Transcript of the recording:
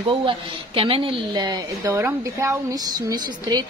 جوه. كمان الدوران بتاعه مش straight.